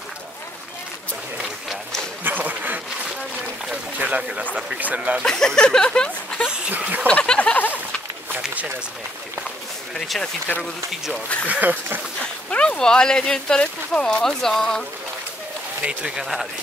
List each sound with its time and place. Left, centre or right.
2.2 s a sound: right
4.0 s speech: right
5.2 s speech: centre
6.8 s speech: right
7.1 s a sound: left
7.5 s a sound: left
10.0 s speech: centre
11.4 s speech: right
12.4 s speech: centre
15.8 s speech: right
16.2 s speech: centre